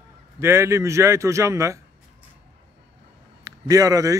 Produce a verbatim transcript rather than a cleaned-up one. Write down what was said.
Değerli Mücahit Hocam'la bir aradayız.